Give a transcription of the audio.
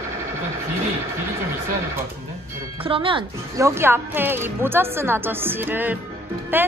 일단 길이 좀 있어야 될 것 같은데? 이렇게. 그러면 여기 앞에 이 모자 쓴 아저씨를.